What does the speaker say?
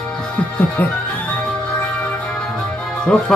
So far.